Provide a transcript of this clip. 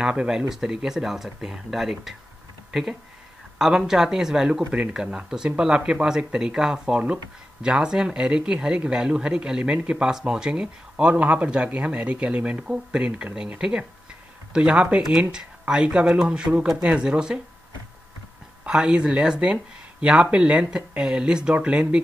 यहाँ पे वैल्यू इस तरीके से डाल सकते हैं डायरेक्ट, ठीक है। अब हम चाहते हैं इस वैल्यू को प्रिंट करना, तो सिंपल आपके पास एक तरीका है फॉर लूप, जहाँ से हम एरे के हर एक वैल्यू हर एक एलिमेंट के पास पहुँचेंगे और वहाँ पर जाके हम एरे के एलिमेंट को प्रिंट कर देंगे, ठीक है। तो यहाँ पे इंट आई का वैल्यू हम शुरू करते हैं 0 से, I is less than, यहाँ पे length list dot length भी।